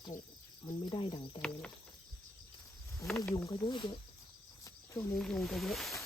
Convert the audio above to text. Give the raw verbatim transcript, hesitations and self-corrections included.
ปลูกมันไม่ได้ดั่งใจนะ โอ้ยยุงก็เยอะเยอะ ช่วงนี้ยุงก็เยอะ